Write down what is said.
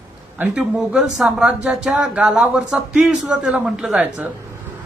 आणि ते मोगल साम्राज्याच्या गालावरचा तीळ सुद्धा त्याला म्हटलं जायचं.